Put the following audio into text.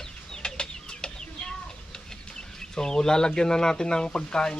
So lalagyan na natin ng pagkain.